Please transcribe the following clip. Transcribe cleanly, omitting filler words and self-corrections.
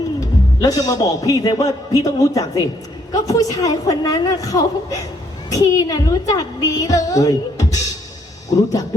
แล้วจะมาบอกพี่แสดงว่าพี่ต้องรู้จักสิ ก็ผู้ชายคนนั้นน่ะเขาพี่น่ะรู้จักดีเลย เฮ้ย กูรู้จัก